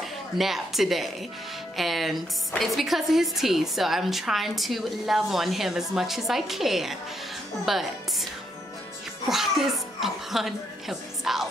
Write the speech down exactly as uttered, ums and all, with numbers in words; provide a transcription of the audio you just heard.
Nap today. And it's because of his teeth, so I'm trying to love on him as much as I can. But he brought this upon himself.